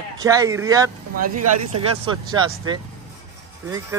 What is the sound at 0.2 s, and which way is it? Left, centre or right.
Speech, centre.